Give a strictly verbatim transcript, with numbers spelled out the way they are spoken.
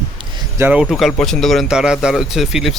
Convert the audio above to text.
যারা অটোকাল পছন্দ করেন তারা তারা হচ্ছে ফিলিপস।